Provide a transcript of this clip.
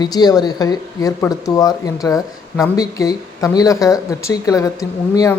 விஜய் அவர்கள் ஏற்படுத்துவார் என்ற நம்பிக்கை தமிழக வெற்றிக் கழகத்தின் உண்மையான.